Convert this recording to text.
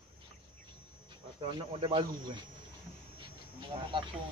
Pasal nak model baru kan.